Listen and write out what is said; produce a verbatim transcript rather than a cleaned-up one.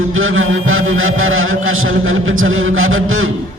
ఉద్యోగం, ఉపాధి, వ్యాపార అవకాశాలు కల్పించలేదు కాబట్టి.